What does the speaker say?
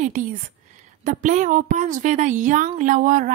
It is. The play opens with a young lover.